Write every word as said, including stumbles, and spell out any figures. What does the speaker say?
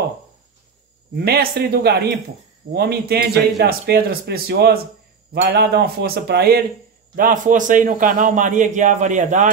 Mestre do Garimpo. O homem entende aí das pedras preciosas. Vai lá dar uma força para ele. Dá uma força aí no canal Maria Aguiar Variedade.